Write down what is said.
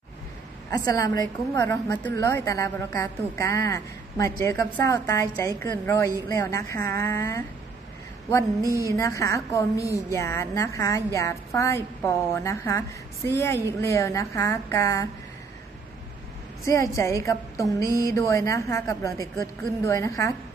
อัสสลามุอะลัยกุมวะเราะห์มะตุลลอฮิตะอาลาวะบะเราะกาตุฮ์ค่ะมาเจอกับสาวใต้ใจเกินร้อยอีกแล้วนะคะ วันนี้นะคะก็มีญาตินะคะญาติฝ่ายปอนะคะ เสียอีกแล้วนะคะกา เสียใจกับตรงนี้ด้วยนะคะ กับเรื่องที่เกิดขึ้นด้วยนะคะ